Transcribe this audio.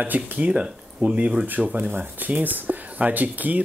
Adquira o livro de Geovani Martins, adquira.